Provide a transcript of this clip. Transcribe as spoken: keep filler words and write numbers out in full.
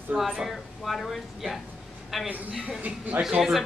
Water, Waterworth, yeah. I mean, I called her.